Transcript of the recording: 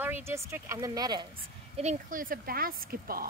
District and the Meadows. It includes a basketball.